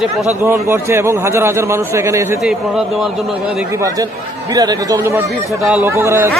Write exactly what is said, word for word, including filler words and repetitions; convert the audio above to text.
প্রসাদ গ্রহণ করছে এবং হাজার হাজার মানুষ এখানে এসেছে এই প্রসাদ নেওয়ার জন্য। এখানে দেখতে পাচ্ছেন বিরাট একটা জমজমাট ভিড়, সেটা লক্ষ্য করা যাচ্ছে।